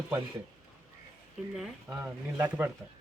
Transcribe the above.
అంతే. నేను లెక్క పెడతా.